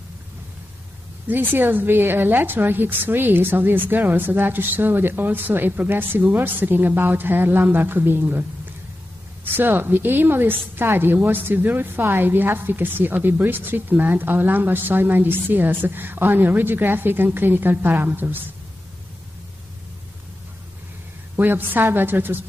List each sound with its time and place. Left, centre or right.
1.2 s a woman's voice: right
21.4 s a woman's voice: right